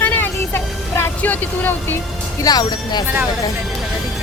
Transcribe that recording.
नाही आली, प्राची होती, तू नव्हती. तिला आवडत नाही असं. मला आवडत नाही ते सगळं.